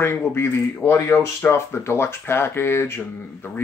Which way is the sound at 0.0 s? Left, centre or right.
Left.